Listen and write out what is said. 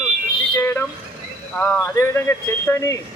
శుద్ధి చేయడం, అదేవిధంగా చెత్తని.